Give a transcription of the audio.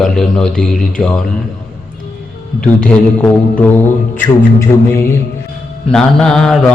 চলে নদীর জল, দুধের কৌটো ঝুমঝুমে নানা।